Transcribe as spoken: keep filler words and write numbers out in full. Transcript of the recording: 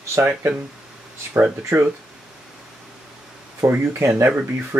Second, spread the truth. For you can never be free.